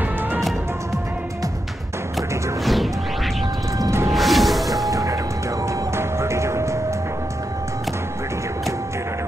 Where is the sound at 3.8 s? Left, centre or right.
Right.